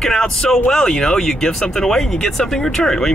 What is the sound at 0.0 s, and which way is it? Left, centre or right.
Speech, centre.